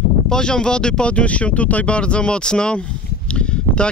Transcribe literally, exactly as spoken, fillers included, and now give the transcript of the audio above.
Poziom wody podniósł się tutaj bardzo mocno. Tak.